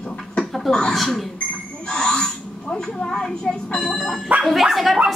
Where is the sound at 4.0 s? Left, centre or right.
Centre.